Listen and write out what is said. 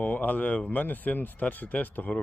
Але в мене син старший теж того року.